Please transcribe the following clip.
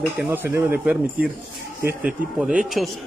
De que no se debe de permitir este tipo de hechos.